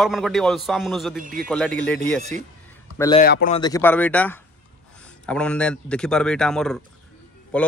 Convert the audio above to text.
ମାନଙ୍କର ଟିକେ ଅଳସୁଆ ମନୁଷ ଯଦି ଟିକେ କଲେ ଟିକେ ଲେଟ୍ ହେଇଆସି। ବେଲେ ଆପଣମାନେ ଦେଖିପାରବେ ଏଇଟା, ଆପଣମାନେ ଦେଖିପାରବେ ଏଇଟା ଆମର ପଲର।